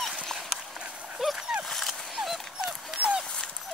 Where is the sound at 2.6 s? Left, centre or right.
Right.